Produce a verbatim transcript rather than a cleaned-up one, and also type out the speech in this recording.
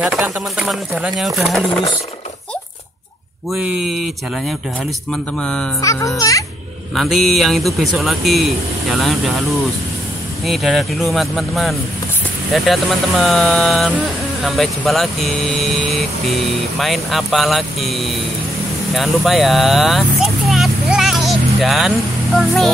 Lihat kan teman-teman, jalannya udah halus. Wih, jalannya udah halus teman-teman. Satunya? Nanti yang itu besok lagi, jalannya udah halus. Nih dadah dulu teman-teman. Dadah teman-teman. Sampai jumpa lagi di main apa lagi. Jangan lupa ya. Subscribe, like, dan komen.